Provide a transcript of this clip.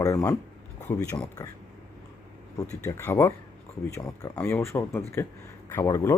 খাবারের মান খুবই চমৎকার, প্রতিটা খাবার খুবই চমৎকার। আমি অবশ্য আপনাদেরকে খাবারগুলো।